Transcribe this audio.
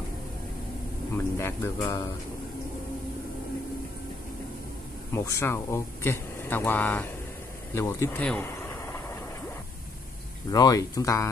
Mình đạt được một sao. Ok, ta qua level tiếp theo. Rồi chúng ta.